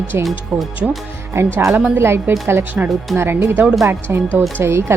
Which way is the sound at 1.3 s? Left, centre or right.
Right.